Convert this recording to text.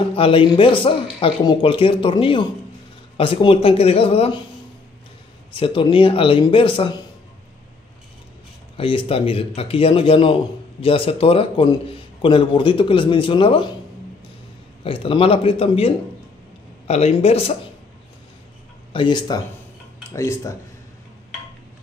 A la inversa, a como cualquier tornillo, así como el tanque de gas, ¿verdad? Se atornilla a la inversa. Ahí está, miren, aquí ya se atora con el bordito que les mencionaba. Ahí está, nada más la aprietan bien a la inversa. Ahí está, ahí está.